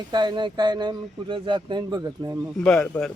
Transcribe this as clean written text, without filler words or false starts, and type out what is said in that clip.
काय नाही, काय नाही, मग कुठं जात नाही आणि बघत नाही मग. बर बर.